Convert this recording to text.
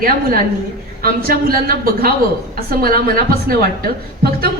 सगळ्या मुलांनी आमच्या मुलांना बघावं असं मला मनापासून वाटतं. फक्त.